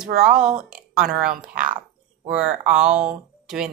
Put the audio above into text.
We're all on our own path. We're all doing